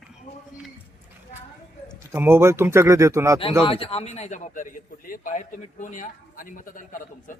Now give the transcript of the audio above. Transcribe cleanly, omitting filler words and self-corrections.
आता मोबाईल तुमच्याकडे देतो ना, नाही, आतून जाऊ. आम्ही नाही जबाबदारी घेत कुठली. बाहेर तुम्ही ठेवून या आणि मतदान करा तुमचं.